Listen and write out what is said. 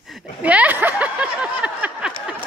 Yeah.